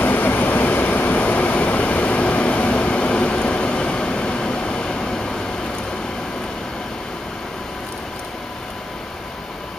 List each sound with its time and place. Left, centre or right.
0.0 s train: left; by 5.4 s centre